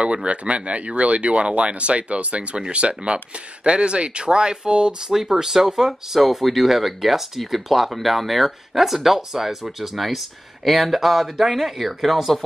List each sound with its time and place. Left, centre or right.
0.0 s speech: right
5.4 s speech: centre
6.2 s speech: centre